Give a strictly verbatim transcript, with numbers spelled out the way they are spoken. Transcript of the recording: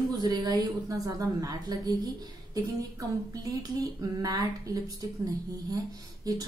गुजरेगा ये उतना ज्यादा मैट लगेगी, लेकिन ये completely matte lipstick नहीं है। ये।